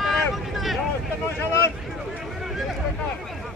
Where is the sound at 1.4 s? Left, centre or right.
Left.